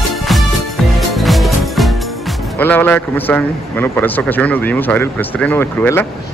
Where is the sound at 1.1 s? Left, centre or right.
Centre.